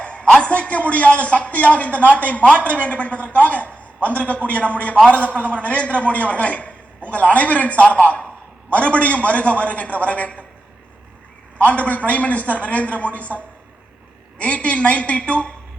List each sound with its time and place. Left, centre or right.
0.0 s a man's voice: left
3.8 s a sound: left
4.4 s a man's voice: left
11.5 s a man's voice: left